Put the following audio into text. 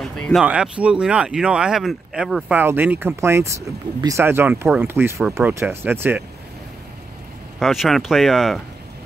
No, absolutely not. You know, I haven't ever filed any complaints besides on Portland Police for a protest. That's it. If I was trying to play a